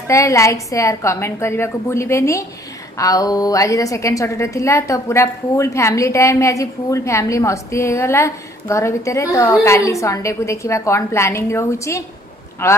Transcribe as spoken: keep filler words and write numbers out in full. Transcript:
Like, share, comment କରିବାକୁ ଭୁଲିବେନି। ଆଉ ଆଜି ତ ସେକେଣ୍ଡ ସଟରଡେ ଥିଲା, ତ ପୁରା ଫୁଲ୍ ଫ୍ୟାମିଲି ଟାଇମ୍, ଆଜି ଫୁଲ୍ ଫ୍ୟାମିଲି ମସ୍ତି ହେଇଗଲା ଘର ଭିତରେ। ତ କାଲି ସଣ୍ଡେକୁ ଦେଖିବା କ'ଣ ପ୍ଲାନିଂ ରହୁଛି। ଆଉ।